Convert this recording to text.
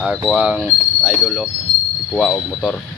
Ako ang idol oh, ikuha og motor.